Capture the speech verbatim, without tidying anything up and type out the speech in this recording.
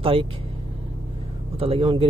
তারিখ ওটা লাগে।